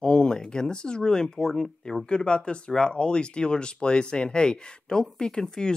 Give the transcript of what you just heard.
only. Again, this is really important. They were good about this throughout all these dealer displays, saying, hey, don't be confused.